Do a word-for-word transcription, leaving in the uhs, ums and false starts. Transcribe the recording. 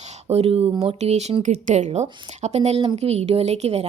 ഒരു മോട്ടിവേഷൻ കിട്ടുകയുള്ളൂ. അപ്പോൾ എന്തായാലും നമുക്ക് വീഡിയോയിലേക്ക് വരാം.